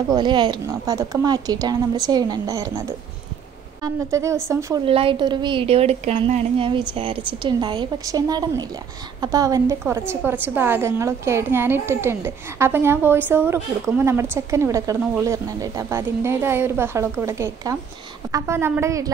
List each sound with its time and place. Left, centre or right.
0.1 s a woman's voice: centre
3.8 s a woman's voice: centre